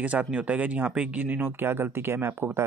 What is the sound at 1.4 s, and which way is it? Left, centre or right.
Speech, right.